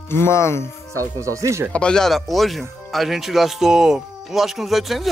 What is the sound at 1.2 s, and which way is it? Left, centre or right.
Speech, right.